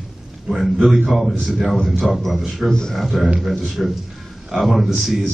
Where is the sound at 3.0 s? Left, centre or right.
Centre.